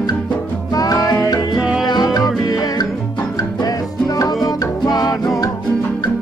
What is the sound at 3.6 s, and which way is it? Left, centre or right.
Music, left.